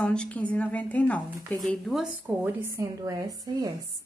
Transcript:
De R$ 15,99. Peguei duas cores, sendo essa e essa.